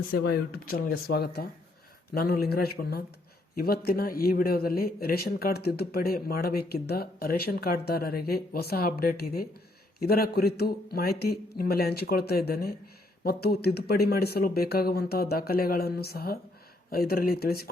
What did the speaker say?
ಸೇವಾ ಯೂಟ್ಯೂಬ್ ಚಾನಲ್ಗೆ ಸ್ವಾಗತ. ನಾನು ಲಿಂಗರಾಜ್ ಬನ್ನಾಥ್. ಇವತ್ತಿನ ಈ ವಿಡಿಯೋದಲ್ಲಿ ರೇಷನ್ ಕಾರ್ಡ್ ತಿದ್ದುಪಡಿ ಮಾಡಬೇಕಿದ್ದ ರೇಷನ್ ಕಾರ್ಡ್ದಾರರಿಗೆ ಹೊಸ ಅಪ್ಡೇಟ್ ಇದೆ. ಇದರ ಕುರಿತು ಮಾಹಿತಿ ನಿಮ್ಮಲ್ಲಿ ಹಂಚಿಕೊಳ್ತಾ ಇದ್ದೇನೆ ಮತ್ತು ತಿದ್ದುಪಡಿ ಮಾಡಿಸಲು ಬೇಕಾಗುವಂತಹ ದಾಖಲೆಗಳನ್ನು ಸಹ ಇದರಲ್ಲಿ ತಿಳಿಸಿಕೊಡ್ತೇನೆ.